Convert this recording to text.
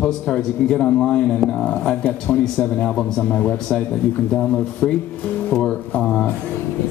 Postcards you can get online, and I've got 27 albums on my website that you can download free or.